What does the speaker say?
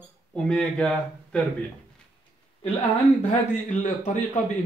أوميجا تربيع. الآن بهذه الطريقة.